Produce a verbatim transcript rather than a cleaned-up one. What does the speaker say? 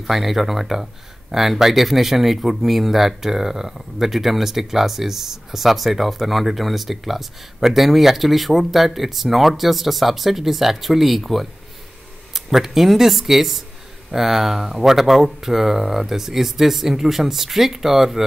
Finite automata. And by definition, it would mean that uh, the deterministic class is a subset of the non-deterministic class. But then we actually showed that it's not just a subset, it is actually equal. But in this case, uh, what about uh, this? Is this inclusion strict or